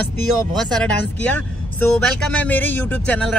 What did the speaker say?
मस्ती और बहुत सारा डांस किया। सो welcome है मेरे यूट्यूब चैनल।